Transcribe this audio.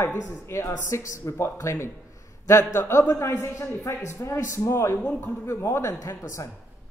This is AR6 report claiming that the urbanization effect is very small. It won't contribute more than 10%.